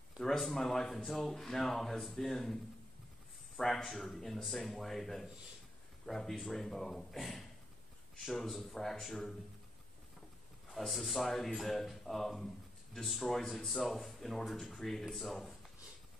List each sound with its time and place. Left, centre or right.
0.2 s speech: centre
10.7 s speech: centre